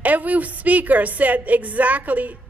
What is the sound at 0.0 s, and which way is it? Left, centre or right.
A woman's voice, right.